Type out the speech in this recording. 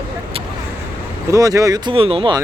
그동안 제가 유튜브를 너무 안